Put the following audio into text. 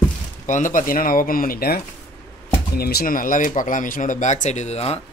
இப்போ வந்து பார்த்தீங்கன்னா நான் ஓப்பன் பண்ணிட்டேன். நீங்கள் மிஷினை நல்லாவே பார்க்கலாம். மிஷினோட பேக் சைடு இதுதான்.